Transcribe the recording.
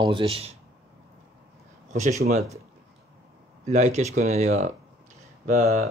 آموزش خوشش اومد like ش کنه یا و.